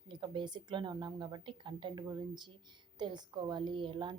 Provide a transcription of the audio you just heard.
ఇక బేసిక్లోనే ఉన్నాం కాబట్టి కంటెంట్ గురించి తెలుసుకోవాలి. ఎలాంటి.